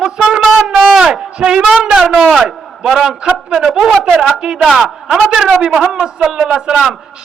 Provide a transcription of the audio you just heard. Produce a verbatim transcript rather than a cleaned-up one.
মুসলমান নয়, সে ইমানদার নয়, বরং খতমে নবুয়তের আকীদা আমাদের নবী মুহাম্মদ সাল্লাল্লাহু আলাইহি সাল্লাম।